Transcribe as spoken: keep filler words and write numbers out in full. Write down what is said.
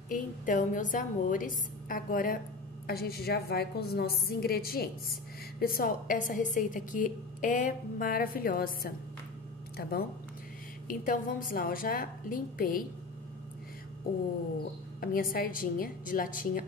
Então, meus amores, agora a gente já vai com os nossos ingredientes. Pessoal, essa receita aqui é maravilhosa, tá bom? Então, vamos lá, eu já limpei o, a minha sardinha de latinha.